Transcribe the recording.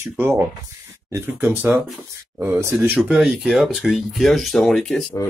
Supports, des trucs comme ça. C'est des chopés à Ikea, parce que Ikea, juste avant les caisses,